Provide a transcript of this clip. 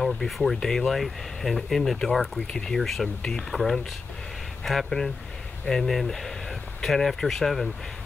Hour before daylight, and in the dark we could hear some deep grunts happening. And then 10 after 7,